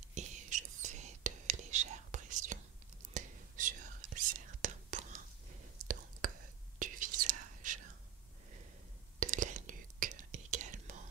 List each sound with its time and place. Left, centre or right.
0.1 s whispering: right
9.2 s whispering: right